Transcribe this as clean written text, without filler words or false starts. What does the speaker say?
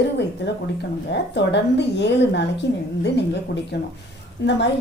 வெறும் வயிற்றுல குடிக்கணுங்க. தொடர்ந்து 7 நாளைக்கு வந்து நீங்கள் குடிக்கணும். இந்த மாதிரி.